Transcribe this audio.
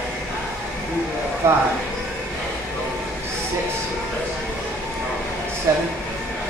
5, 6, 7.